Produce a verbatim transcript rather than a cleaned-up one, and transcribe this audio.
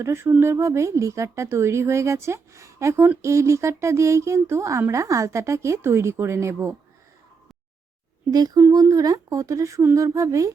কতটা সুন্দরভাবে লিকারটা তৈরি হয়ে গেছে। এখন এই লিকারটা দিয়েই কিন্তু আমরা আলতাটাকে তৈরি করে নেব। দেখুন বন্ধুরা, কতটা সুন্দরভাবে।